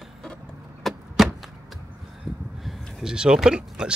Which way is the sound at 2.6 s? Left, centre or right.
Centre.